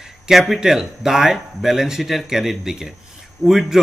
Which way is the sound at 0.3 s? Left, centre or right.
Centre.